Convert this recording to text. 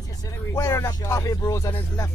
Wearing a poppy bros on his left.